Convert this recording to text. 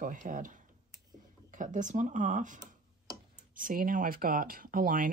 Go ahead, cut this one off. See, now I've got a line.